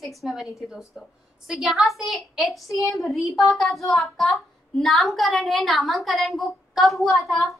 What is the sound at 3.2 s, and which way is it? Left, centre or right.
Speech, left.